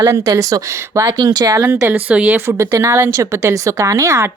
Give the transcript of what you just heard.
తెలుసు, వాకింగ్ చేయాలని తెలుసు, ఏ ఫుడ్ తినాలని చెప్పి తెలుసు. కానీ ఆ